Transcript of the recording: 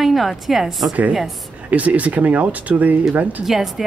Not? Yes. Okay. Yes. Is he coming out to the event? Yes, they